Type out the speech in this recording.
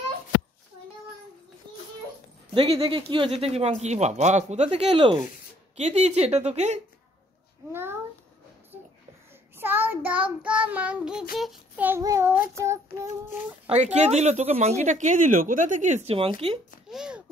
দেখি দেখি কি হয়েছে, দেখি মাংকি। বাবা কোথা থেকে এলো? কে দিয়েছে এটা তোকে? আগে কে দিল তোকে মাংকিটা? কে দিল? কোথা থেকে এসছে মাংকি?